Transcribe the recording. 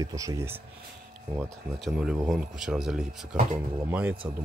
То, что есть. Вот, натянули вагонку, вчера взяли гипсокартон, ломается.